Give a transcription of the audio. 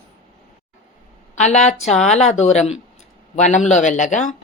అలా చాలా దూరం వనంలో వెళ్ళగా.